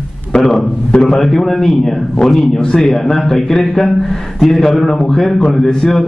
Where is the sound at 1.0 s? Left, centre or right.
Centre.